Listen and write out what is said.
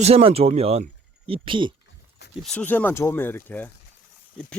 수세만 좋으면 잎 수세만 좋으면 이렇게 잎이.